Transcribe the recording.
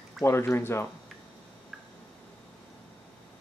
Water drains out.